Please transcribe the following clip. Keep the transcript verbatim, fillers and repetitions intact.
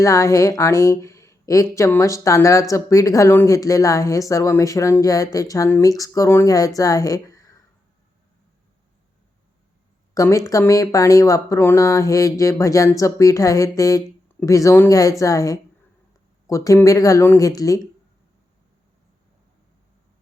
आहे आणि एक चम्मच तांदळाचं पीठ घालून घेतलेलं आहे. सर्व मिश्रण जे आहे ते छान मिक्स करून घ्यायचं आहे. कमीत कमी पाणी वापरून हे जे भज्यांचं पीठ आहे ते भिजवून घ्यायचं आहे. कोथिंबीर घालून घेतली.